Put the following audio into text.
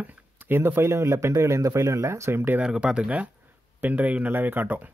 எந்த ஃபைலும் இல்லை, பென்ட்ரைவில் எந்த ஃபைலும் இல்லை. ஸோ எம்டியாக தான் இருக்குது, பார்த்துங்க. பென்ட்ரைவ் நல்லாவே காட்டும்.